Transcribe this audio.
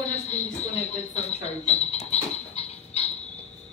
Has been disconnected from charging.